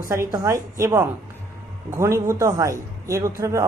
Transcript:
প্রসারিত হয় এবং ঘনীভূত হয়। এর উত্তর হবে।